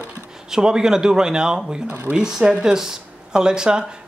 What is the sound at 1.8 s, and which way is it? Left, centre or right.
Speech, right.